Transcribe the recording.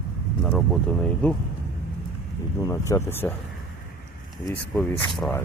На роботу не йду, йду навчатися військовій справі.